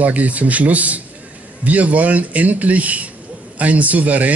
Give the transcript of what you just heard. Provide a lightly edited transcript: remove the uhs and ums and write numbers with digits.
Sage ich zum Schluss, wir wollen endlich ein souveränes